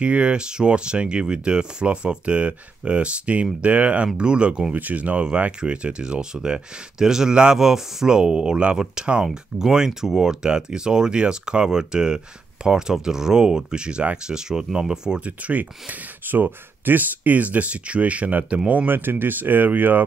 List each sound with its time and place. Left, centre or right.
0.0 s speech: right
15.1 s speech: right
18.9 s speech: right